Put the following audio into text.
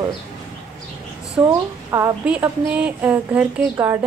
सो आप भी अपने घर के गार्डन।